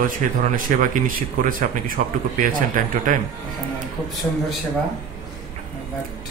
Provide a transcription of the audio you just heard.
সে ধরনের সেবা কি নিশ্চিত করেছে? আপনি কি সবটুকু পেয়েছেন time to time? এখানে খুব সুন্দর সেবা, বাট।